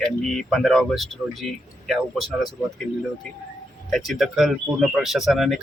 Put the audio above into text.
यांनी 15 ऑगस्ट रोजी या उपोषणाला सुरुवात केलेली होती. त्याची दखल पूर्ण प्रशासनाने.